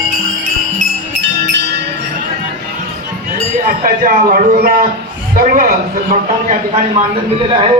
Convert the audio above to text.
आणि आताच्या वाढूला सर्व सद्भक्तांनी या ठिकाणी मानधन दिलेलं आहे.